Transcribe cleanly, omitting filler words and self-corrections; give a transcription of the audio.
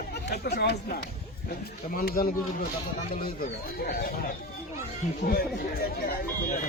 এত সহজ না। মানুষ জান গুজব তারপর কান্দা লয়ে যাবে।